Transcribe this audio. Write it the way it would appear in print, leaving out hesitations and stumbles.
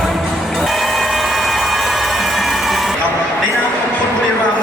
ครับในนามของคนบุรีรัมย์